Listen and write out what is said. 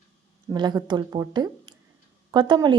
மிளகுத்தூள் போட்டு கொத்தமல்லி.